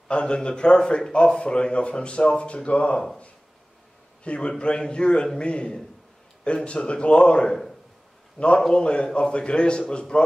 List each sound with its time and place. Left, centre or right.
0.1 s a man's voice: left
4.2 s a man's voice: left